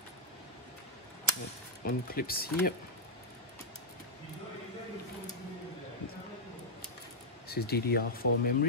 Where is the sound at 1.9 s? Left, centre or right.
Left.